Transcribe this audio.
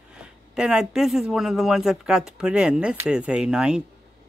Then this is one of the ones I forgot to put in. This is a 9.